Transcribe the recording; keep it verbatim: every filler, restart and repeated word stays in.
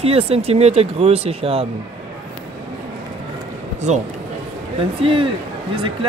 vier Zentimeter Größe haben. So, wenn Sie diese kleine